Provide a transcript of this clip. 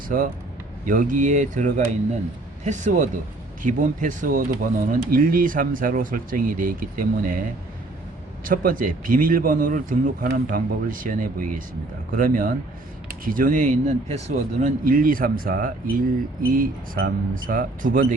그래서 여기에 들어가 있는 패스워드, 기본 패스워드 번호는 1234로 설정이 되어 있기 때문에 첫 번째 비밀번호를 등록하는 방법을 시연해 보이겠습니다. 그러면 기존에 있는 패스워드는 1234, 1234 두 번.